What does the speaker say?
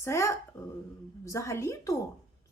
Це взагалі-то.